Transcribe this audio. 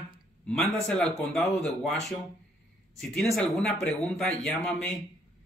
Mándasela al condado de Washoe. Si tienes alguna pregunta, llámame.